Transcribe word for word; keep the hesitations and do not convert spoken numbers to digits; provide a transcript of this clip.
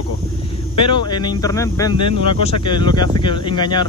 Pero en internet venden una cosa que es lo que hace que engañar.